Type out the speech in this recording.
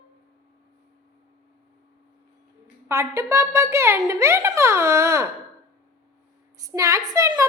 பட்டு பாப்பாக்கு என்ன வேணுமா? ஸ்நாக்ஸ் வேணுமா?